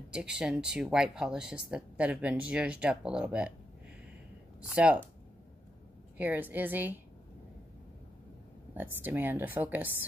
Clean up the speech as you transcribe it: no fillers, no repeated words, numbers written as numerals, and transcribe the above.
Addiction to white polishes that have been zhuzhed up a little bit. So, here is Izzy. Let's demand a focus.